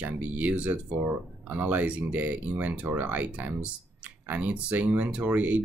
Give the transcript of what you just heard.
Can be used for analyzing the inventory items, and it's the inventory.